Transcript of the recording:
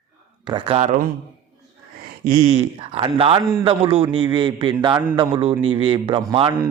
ప్రకారం ఈ అండాండములు నీవే, పిండాండములు నీవే, బ్రహ్మాండ.